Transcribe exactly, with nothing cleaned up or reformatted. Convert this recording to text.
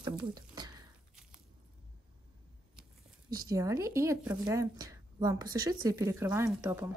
Это будет. Сделали и отправляем в лампу сушиться и перекрываем топом.